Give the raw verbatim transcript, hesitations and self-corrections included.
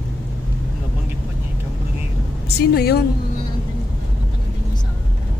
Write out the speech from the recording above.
Nabanggit pa niya, eh, Cambronero. Sino yun? Yung nandun, nandun yung sa